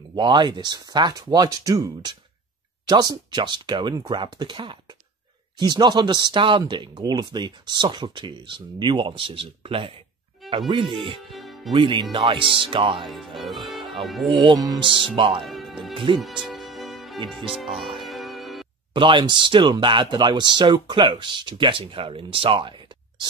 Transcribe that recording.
why this fat white dude doesn't just go and grab the cat. He's not understanding all of the subtleties and nuances at play. A really, really nice guy, though. A warm smile and a glint in his eye. But I am still mad that I was so close to getting her inside.